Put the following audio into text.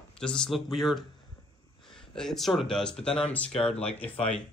Does this look weird? It sort of does, but then I'm scared, like, if I